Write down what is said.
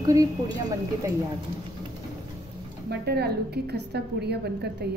कुरकुरी पूड़ियाँ बनके तैयार हैं। मटर आलू की खस्ता पूड़ियाँ बनकर तैयार।